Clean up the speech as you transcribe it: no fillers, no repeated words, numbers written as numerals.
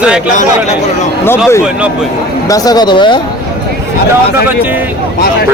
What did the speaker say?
90। 90। বেচা কত ভাইয়া? করছি।